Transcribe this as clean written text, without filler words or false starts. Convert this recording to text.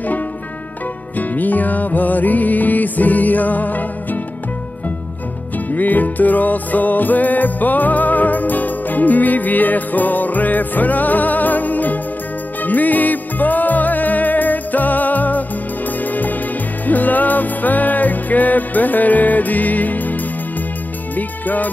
Mi avaricia, mi trozo de pan, mi viejo refrán, mi poeta, la fe que perdí, mi camino.